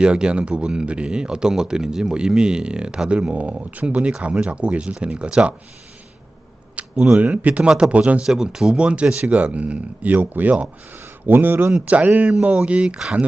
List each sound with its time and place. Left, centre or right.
0.0 s speech: centre
6.8 s a sound: right
7.2 s speech: right
8.2 s speech: centre; by 10.7 s right
11.3 s speech: right
11.9 s speech: right
12.2 s speech: right